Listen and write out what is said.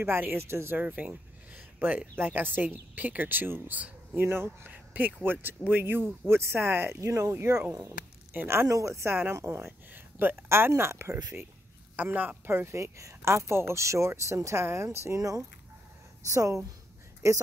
Everybody is deserving. But like I say, pick or choose, you know. Pick what side, you know, you're on. And I know what side I'm on. But I'm not perfect. I'm not perfect. I fall short sometimes, you know. So it's